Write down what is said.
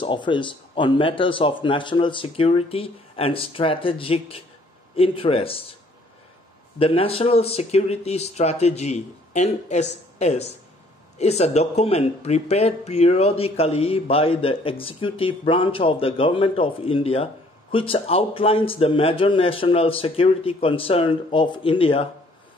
Office on matters of national security and strategic interests. The National Security Strategy (NSS) is a document prepared periodically by the executive branch of the Government of India, which outlines the major national security concerns of India.